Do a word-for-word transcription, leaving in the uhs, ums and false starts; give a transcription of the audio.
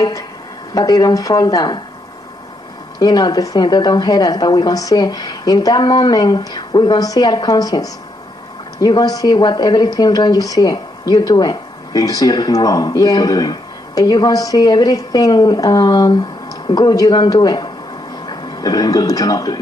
But they don't fall down. You know, the thing that don't hurt us, but we're gonna see. In that moment, we're gonna see our conscience. You're gonna see what everything wrong you see, you do it. You're going to see everything wrong that Yeah. you're doing. And you're gonna see everything um, good, you don't do it. Everything good that you're not doing.